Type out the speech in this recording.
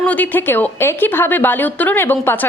নদী থেকেও একইভাবে বালি উত্তোলন এবং পাচার।